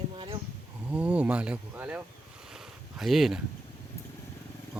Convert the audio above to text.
มาเร็ว โอ้มาแล้ว มาเร็ว ไผน่ะ